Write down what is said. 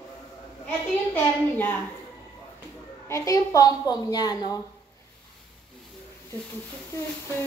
Ito yung terno niya. Ito yung pom-pom niya, no?